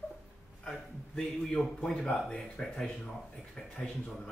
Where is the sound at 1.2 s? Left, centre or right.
Centre.